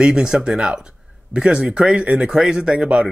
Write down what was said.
Leaving something out. Because the crazy thing about it.